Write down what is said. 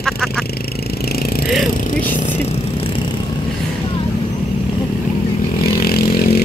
Wisit.